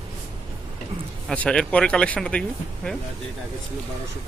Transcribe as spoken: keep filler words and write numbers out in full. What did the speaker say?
আচ্ছা, এরপরে কালেকশনটা দেখি। হ্যাঁ, রেট আগে ছিল বারোশো।